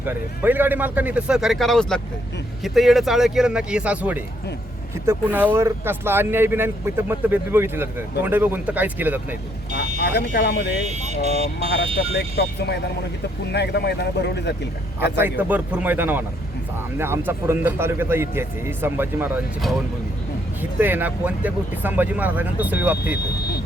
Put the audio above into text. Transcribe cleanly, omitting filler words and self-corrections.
सहकार्य बैलगाडी मालकांनी इथं सहकार्य करावंच लागतं. इथं येडं चाळं केलं ना की हे सासवड आहे. इथं कुणावर कसला अन्याय बी नाही, इथं मतभेद बी बघितले जात नाही. तोंड बघून तर काहीच केलं जात नाही. आगामी काळामध्ये महाराष्ट्रातलं एक टॉपचं मैदान म्हणून इथं पुन्हा एकदा मैदान भरवली जातील का? याच आता इथं भरपूर मैदान होणार. आमचा पुरंदर तालुक्याचा इतिहास आहे, ही संभाजी महाराजांची पावनभूमी. इथं आहे ना कोणत्या गोष्टी संभाजी महाराजांना सगळी वागते इथं.